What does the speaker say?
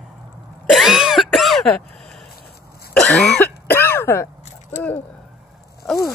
Oh.